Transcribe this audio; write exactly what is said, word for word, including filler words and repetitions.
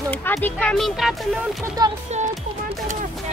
Adică am intrat înăuntru doar să comandăm astea.